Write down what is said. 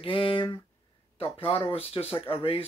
Game, the plot was just like a race.